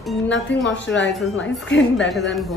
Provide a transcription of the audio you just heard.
Nothing moisturizes my skin better than